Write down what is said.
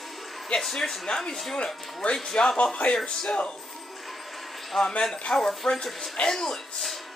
Yeah, seriously, Nami's doing a great job all by herself. Oh man, the power of friendship is endless.